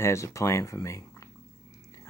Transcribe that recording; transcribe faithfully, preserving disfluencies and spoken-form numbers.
Has a plan for me.